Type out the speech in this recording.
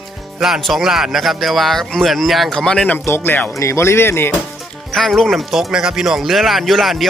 ร้านสองร้านนะครับ แต่ว่าเหมือนยางเขามาในน้ำตกแล้วนี่บริเวณนี้ ทางลงน้ำตกนะครับ พี่น้องเหลือร้านอยู่ร้านเดียว